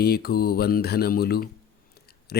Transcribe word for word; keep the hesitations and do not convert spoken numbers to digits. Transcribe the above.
మీకు వందనములు.